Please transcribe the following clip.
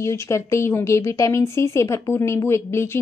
Use करते ही होंगे। Vitamin C से भरपूर नींबू एक ब्लीचिंग।